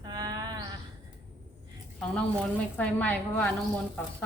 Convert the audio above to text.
ค่ะ ของน้องมนต์ไม่ค่อยไหม้เพราะว่าน้องมนต์เขา